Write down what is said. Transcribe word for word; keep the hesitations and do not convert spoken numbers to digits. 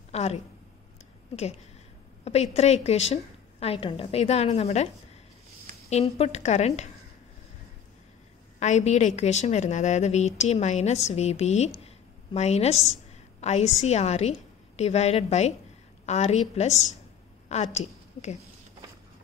R E. Okay, അപ്പോൾ ഇത്ര equation ആയിട്ടുണ്ട്. അപ്പോൾ ഇതാണ് നമ്മുടെ input current I ബിയുടെ ഇക്വേഷൻ വരുന്നത്. അതായത് V T minus V B E minus I C R E divided by R E plus R T. Okay.